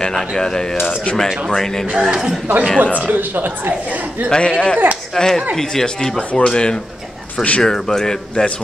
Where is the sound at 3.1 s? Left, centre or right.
Right.